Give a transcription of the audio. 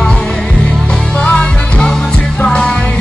มาแค่คำอธิบาย